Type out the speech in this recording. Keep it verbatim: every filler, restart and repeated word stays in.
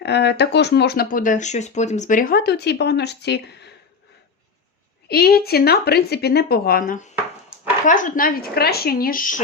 Також можна буде щось потім зберігати у цій баночці. І ціна, в принципі, непогана. Кажуть, навіть краще, ніж.